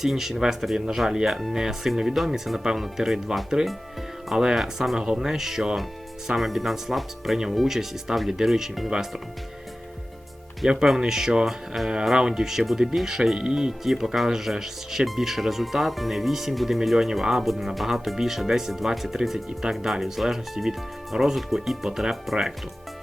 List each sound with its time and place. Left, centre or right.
0.0 s speech: centre
10.6 s speech: centre
21.8 s speech: centre